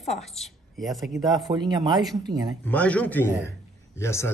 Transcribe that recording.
Forte. E essa aqui dá a folhinha mais juntinha, né? Mais juntinha. É. E essa